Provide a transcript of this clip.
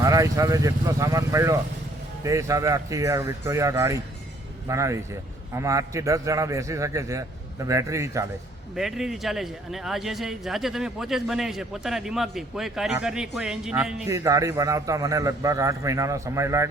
મારા હિસાબે જેટલો સામાન મળ્યો તે હિસાબે આખી આ વિક્ટોરિયા ગાડી બનાવી છે. આમાં 8થી 10 જણા બેસી શકે છે તો બેટરીથી ચાલે છે. બેટરીથી ચાલે છે. અને આ જે છે એ જાતે તમે પોતે જ બનાવી છે પોતાના દિમાગથી, કોઈ કારીગરની, કોઈ એન્જિનિયરની? આખી ગાડી બનાવતા મને લગભગ 8 મહિનાનો સમય લાગ્યો.